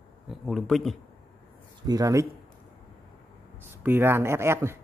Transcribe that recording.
Olympic này, Spiral X, Spiral SS này.